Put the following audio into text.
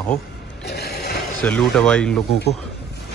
हो। सैल्यूट है भाई इन लोगों को।